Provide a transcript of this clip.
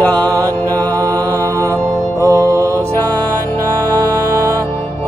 Hosanna, Hosanna.